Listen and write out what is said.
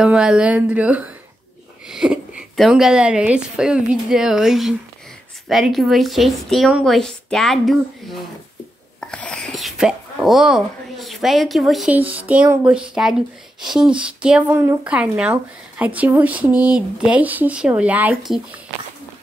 Malandro. Então, galera, esse foi o vídeo de hoje. Espero que vocês tenham gostado. Espero que vocês tenham gostado. Se inscrevam no canal, ativem o sininho e deixem seu like.